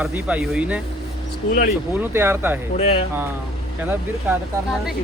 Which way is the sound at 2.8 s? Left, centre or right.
Left.